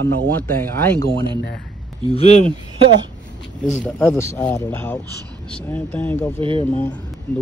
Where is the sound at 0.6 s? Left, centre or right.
Centre.